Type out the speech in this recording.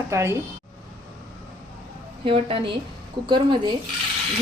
सकाळी हे वाटाणे कुकरमध्ये.